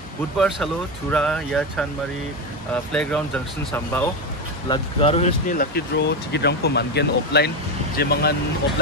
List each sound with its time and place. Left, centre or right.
1.1 s speech: centre; by 8.4 s left